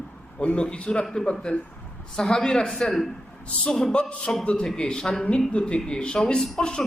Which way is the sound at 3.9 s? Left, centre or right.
Left.